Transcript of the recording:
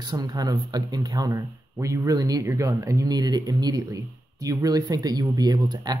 Some kind of encounter where you really need your gun and you needed it immediately, do you really think that you will be able to act?